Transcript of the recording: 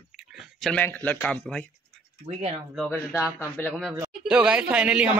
चल मैं लग काम पे भाई, वही कह रहा हूँ ब्लॉगर दादा आप काम पे लगो, मैं। तो गाइस फाइनली हम।